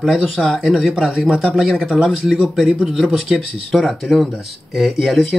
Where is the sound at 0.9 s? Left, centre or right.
Centre.